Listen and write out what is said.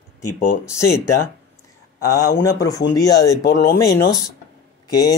tipo Z a una profundidad de por lo menos que